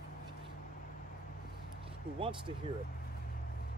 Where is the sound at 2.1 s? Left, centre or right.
Centre.